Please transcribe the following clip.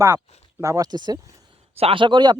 বাপ আসতেছে। সো আশা করি।